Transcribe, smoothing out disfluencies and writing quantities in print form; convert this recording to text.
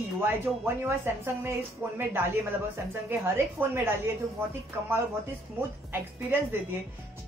UI जो one UI Samsung ने इस फोन में डाली है, मतलब सैमसंग के हर एक फोन में डाली है, जो बहुत ही कमाल, बहुत ही स्मूथ एक्सपीरियंस देती है।